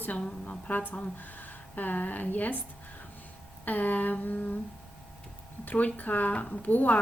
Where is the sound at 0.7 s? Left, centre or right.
Left.